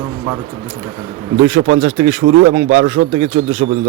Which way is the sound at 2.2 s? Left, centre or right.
Right.